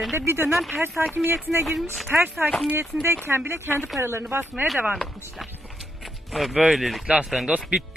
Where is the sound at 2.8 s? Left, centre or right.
Right.